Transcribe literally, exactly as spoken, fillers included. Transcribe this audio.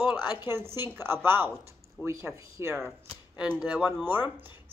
All I Can Think About we have here. And uh, one more.